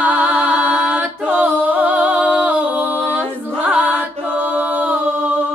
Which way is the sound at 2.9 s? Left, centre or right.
Right.